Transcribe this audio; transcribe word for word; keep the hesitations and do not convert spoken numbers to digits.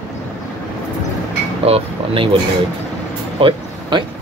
ओह नहीं बोलनी भाई। ओए ओए।